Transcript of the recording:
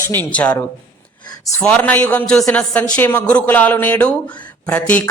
ప్రశ్నించారు. స్వర్ణయుగం చూసిన సంక్షేమ గురుకులాలు నేడు ప్రతి